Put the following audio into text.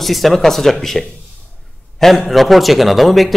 Sisteme kasacak bir şey. Hem rapor çeken adamı bekle.